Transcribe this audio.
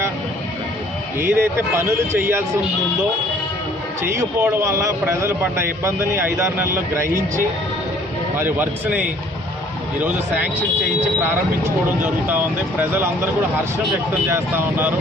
ఏదైతే పనులు చేయాల్సి ఉందో చేయకపోవడం వల్ల ప్రజలు పడ్డ ఇబ్బందిని 5-6 నెలల్లో గ్రహించి మరి వర్క్స్ని ఈరోజు శాంక్షన్ చేయించి ప్రారంభించుకోవడం జరుగుతూ ఉంది. ప్రజలందరూ కూడా హర్షం వ్యక్తం చేస్తూ ఉన్నారు.